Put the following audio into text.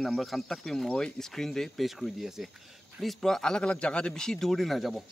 Number khan tak bi moi screen te paste kuri di ase. Please pra alag alag jaga te bishi dur te najabo.